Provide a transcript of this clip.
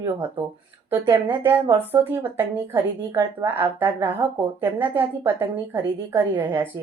હતો. તો તેમને ત્યાં વર્ષોથી પતંગની ખરીદી કરવા આવતા ગ્રાહકો તેમના ત્યાંથી પતંગની ખરીદી કરી રહ્યા છે.